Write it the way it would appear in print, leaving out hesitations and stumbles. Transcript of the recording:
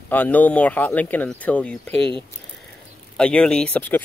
No more hotlinking until you pay a yearly subscription.